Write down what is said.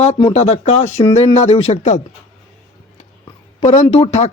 मोठा धक्का शिंदेंना देऊ शकतात. परंतु ठाकरे.